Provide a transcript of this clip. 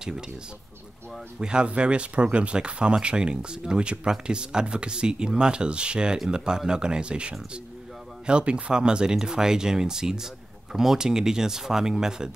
Activities. We have various programs like farmer trainings in which we practice advocacy in matters shared in the partner organizations, helping farmers identify genuine seeds, promoting indigenous farming methods.